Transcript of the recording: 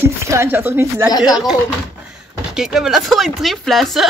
Kraantje had toch niet lekker? Ja, daarom. Kijk, we hebben letterlijk 3 flessen.